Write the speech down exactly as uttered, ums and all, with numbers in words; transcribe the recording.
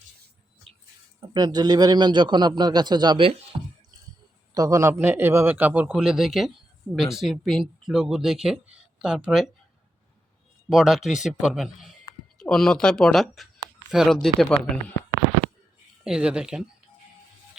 আপনার delivery man যখন আপনার কাছে যাবে, তখন আপনি এভাবে কাপড় খুলে দেখে, বেক্সির প্রিন্ট লোগো দেখে তারপরে প্রোডাক্ট রিসিভ করবেন, অন্যথায় প্রোডাক্ট ফেরত দিতে পারবেন। এই যে দেখেন।